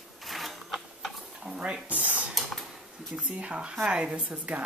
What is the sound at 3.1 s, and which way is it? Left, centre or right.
A woman's voice, right.